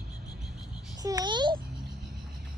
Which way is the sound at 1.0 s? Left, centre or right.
Centre.